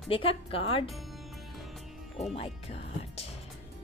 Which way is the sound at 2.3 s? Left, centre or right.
Left.